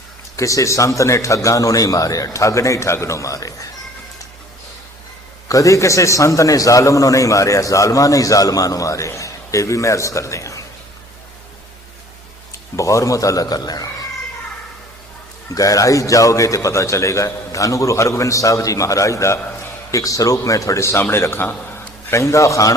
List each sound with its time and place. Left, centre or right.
0.3 s a man's voice: left
5.5 s a man's voice: left
12.5 s speech: left
15.5 s a man's voice: left